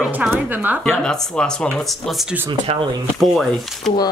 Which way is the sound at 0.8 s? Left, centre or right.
Centre.